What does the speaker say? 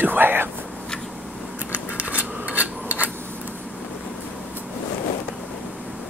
Do have.